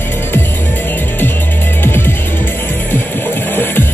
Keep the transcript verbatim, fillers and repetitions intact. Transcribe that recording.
(no speech)